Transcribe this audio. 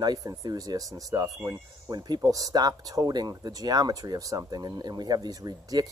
Knife enthusiasts and stuff, when people stop toting the geometry of something and we have these ridiculous